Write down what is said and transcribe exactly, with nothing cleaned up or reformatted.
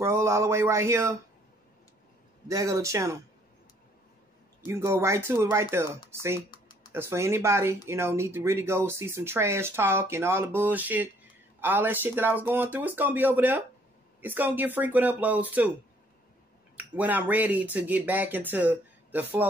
Scroll all the way right here. There go the channel. You can go right to it right there. See? That's for anybody, you know, need to really go see some trash talk and all the bullshit. All that shit that I was going through, it's gonna be over there. It's gonna get frequent uploads too. When I'm ready to get back into the flow.